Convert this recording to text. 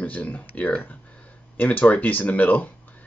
Your inventory piece in the middle.